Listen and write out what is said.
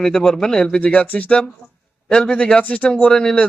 নিতে পারবেন। LPG gas system, LPG gas system করে নিলে।